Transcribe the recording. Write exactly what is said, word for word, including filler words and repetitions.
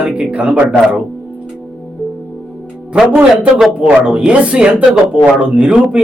కనబడ్డారు. ప్రభు ఎంత గొప్పవాడు, యేసు ఎంత గొప్పవాడు నిరూపి.